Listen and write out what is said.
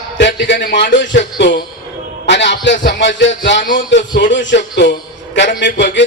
त्या ठिकाणी मांडू शकतो आणि आपल्या समस्या जाणून तो सोडू शकतो. कारण मी बघितलं.